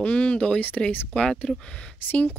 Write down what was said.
1, 2, 3, 4, 5,